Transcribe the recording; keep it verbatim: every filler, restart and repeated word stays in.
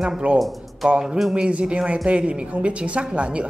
năm Pro. Còn Realme giê tê hai T thì mình không biết chính xác là nhựa.